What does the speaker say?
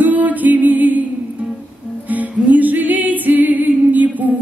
Высокими, не жалейте ни.